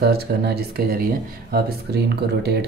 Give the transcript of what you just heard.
Search करना है जिसके ज़रिए आप स्क्रीन को रोटेट।